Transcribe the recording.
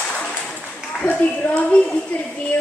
По діброві вітер віяв.